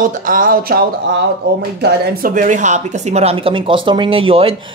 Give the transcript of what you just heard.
Shout out, shout out. Oh my God, I'm so very happy kasi marami kaming customer ngayon.